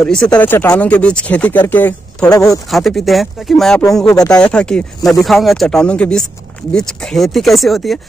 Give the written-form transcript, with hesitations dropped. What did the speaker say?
और इसी तरह चट्टानों के बीच खेती करके थोड़ा बहुत खाते पीते हैं। ताकि मैं आप लोगों को बताया था कि मैं दिखाऊंगा चट्टानों के बीच खेती कैसे होती है।